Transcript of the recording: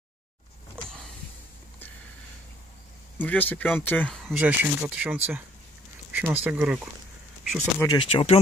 25 wrzesień 2018 roku, 6:20. O